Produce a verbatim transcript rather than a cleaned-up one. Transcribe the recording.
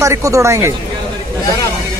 तारीख को दौड़ाएंगे?